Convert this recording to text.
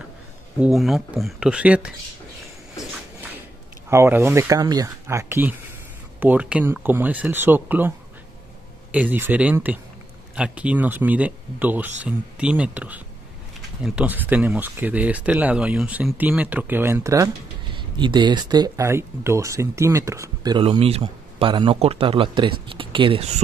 1.7. Ahora, ¿dónde cambia? Aquí, porque como es el zoclo es diferente. Aquí nos mide 2 centímetros. Entonces tenemos que de este lado hay un centímetro que va a entrar y de este hay 2 centímetros. Pero lo mismo, para no cortarlo a 3 y que quede